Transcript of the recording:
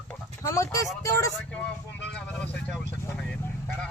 हा, मग तेच तेवढंच. किंवा गोंधळ घालत बसायची आवश्यकता नाही, कारण.